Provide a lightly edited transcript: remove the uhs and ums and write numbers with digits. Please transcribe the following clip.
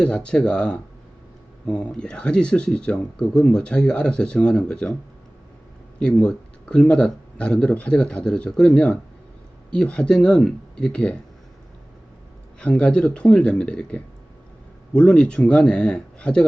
자체가 여러 가지 있을 수 있죠. 그건 뭐 자기가 알아서 정하는 거죠. 이 뭐 글마다 나름대로 화제가 다 다르죠. 그러면 이 화제는 이렇게 한 가지로 통일됩니다. 이렇게. 물론 이 중간에 화제가